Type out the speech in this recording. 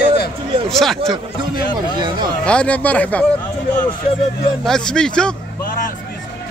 بصحتك. أنا مرحبا. سميتو؟ براء. سميتو.